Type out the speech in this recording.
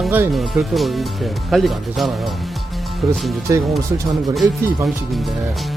상가에는 별도로 이렇게 관리가 안 되잖아요. 그래서 이제 저희가 오늘 설치하는 건 LTE 방식인데.